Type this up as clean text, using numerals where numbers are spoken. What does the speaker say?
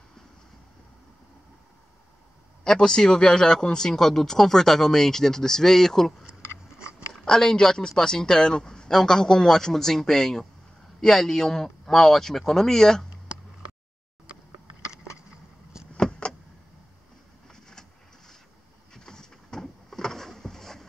É possível viajar com 5 adultos confortavelmente dentro desse veículo. Além de ótimo espaço interno, é um carro com um ótimo desempenho e ali uma ótima economia.